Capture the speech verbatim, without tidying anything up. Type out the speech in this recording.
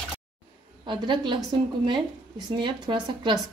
अदरक लहसुन को मैं इसमें अब थोड़ा सा क्रश।